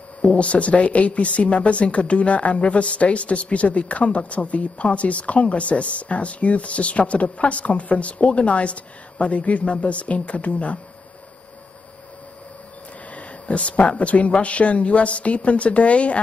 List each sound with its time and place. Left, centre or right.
0.2 s a woman's voice: left
13.1 s a woman's voice: left